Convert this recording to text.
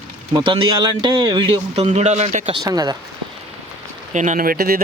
మొత్తం తీయాలంటే, వీడియో మొత్తం చూడాలంటే కష్టం కదా. నన్ను పెట్టి.